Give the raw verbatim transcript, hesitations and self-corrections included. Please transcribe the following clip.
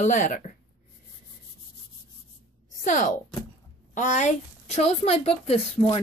Letter. So, I chose my book this morning.